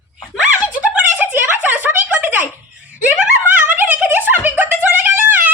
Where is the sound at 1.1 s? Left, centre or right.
Right.